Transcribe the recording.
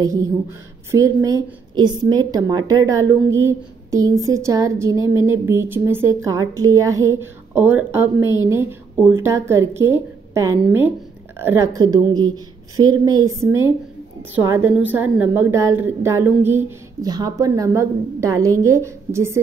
रही हूँ। फिर मैं इसमें टमाटर डालूंगी 3 से 4, जिन्हें मैंने बीच में से काट लिया है, और अब मैं इन्हें उल्टा करके पैन में रख दूंगी। फिर मैं इसमें स्वाद अनुसार नमक डालूंगी। यहाँ पर नमक डालेंगे जिससे।